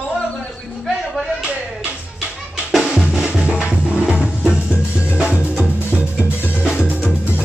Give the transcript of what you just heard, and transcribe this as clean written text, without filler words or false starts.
Vámonos con el cuicuqueño, pariente.